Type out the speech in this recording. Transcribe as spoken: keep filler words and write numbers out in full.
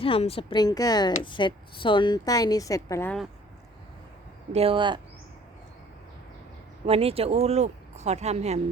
ทำสปริงเกอร์เสร็จโซนใต้นี้เสร็จไปแล้วล่ะ เดี๋ยวอะ วันนี้จะอู้ลูกขอทำแหม